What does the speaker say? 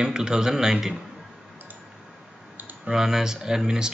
2019. Run as administrator.